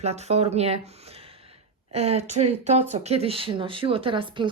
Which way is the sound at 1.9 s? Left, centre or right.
Right.